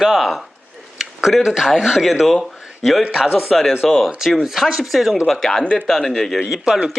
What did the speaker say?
그래도 다행하게도 15살에서 지금 40세 정도밖에 안 됐다는 얘기예요. 이빨로.